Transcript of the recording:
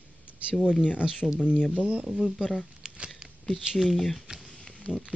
Сегодня особо не было выбора печенья. Вот.